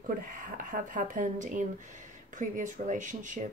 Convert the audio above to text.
Could have happened in previous relationship.